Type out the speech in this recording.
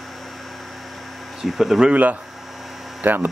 So you put the ruler down the